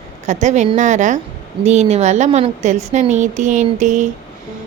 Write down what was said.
కథ విన్నారా? దీనివల్ల మనకు తెలిసిన నీతి ఏంటి?